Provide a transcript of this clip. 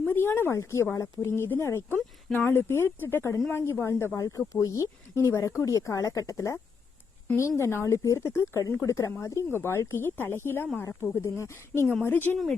நிம்மதியான வாழ்க்கையை வாழ போறீங்க. இது வரைக்கும் 4 பேர்கிட்ட கடன் வாங்கி வாழ்ந்த வாழ்க்கை போய் இனி வரக்கூடிய காலகட்டத்தில் நீங்க 4 பேர்த்துக்கு கடன் கொடுக்குற மாதிரி உங்க வாழ்க்கையே தலைகீழா மாறப்போகுதுங்க. நீங்க மறுஜென்மம்.